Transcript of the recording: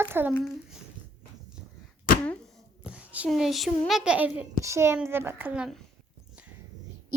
Atalım. Hı? Şimdi şu mega ev şeyimize bakalım.